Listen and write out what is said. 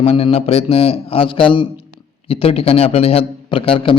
यांना प्रयत्न आजकाल इतर ठिकाणी आपल्याला ह्या प्रकार कमी.